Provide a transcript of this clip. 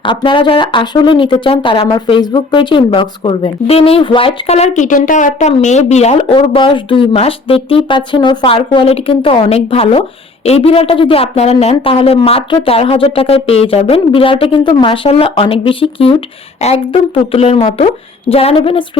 আপনারা যারা আসলে নিতে চান তারা আমার ফেসবুক পেজে ইনবক্স করবেন। দেন এই হোয়াইট কালার কিটেনটাও একটা মেয়ে বিড়াল, ওর বয়স 2 মাস। দেখতেই পাচ্ছেন ওর ফার কোয়ালিটি কিন্তু অনেক ভালো। এই বিড়ালটা যদি আপনারা নেন তাহলে মাত্র 13,000 টাকায় পেয়ে যাবেন। বিড়ালটা কিন্তু মাশাআল্লাহ অনেক বেশি কিউট, একদম পুতুলের মতো। যারা নেবেন।